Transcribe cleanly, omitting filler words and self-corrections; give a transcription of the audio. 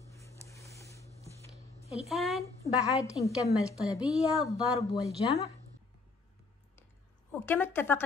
الآن بعد نكمل طلبية الضرب والجمع، وكما اتفقنا.